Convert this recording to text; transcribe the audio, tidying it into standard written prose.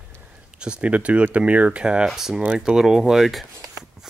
Just need to do like the mirror caps and like the little like